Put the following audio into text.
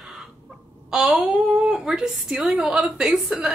Oh, we're just stealing a lot of things tonight.